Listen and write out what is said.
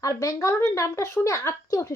আর ব্যাঙ্গালোরের নামটা শুনে আটকে ওঠে।